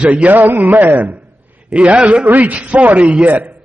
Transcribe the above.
A young man. He hasn't reached 40 yet.